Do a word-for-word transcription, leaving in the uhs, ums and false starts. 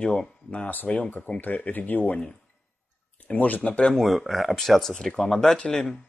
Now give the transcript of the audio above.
На своем каком-то регионе. И может напрямую общаться с рекламодателем.